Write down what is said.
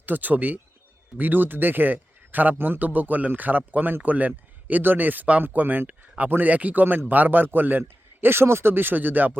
ছবি ভিডিওতে দেখে খারাপ মন্তব্য করলেন, খারাপ কমেন্ট করলেন, এই ধরনের স্পাম কমেন্ট, আপনি একই কমেন্ট বারবার করলেন, এ সমস্ত বিষয় যদি আপনি।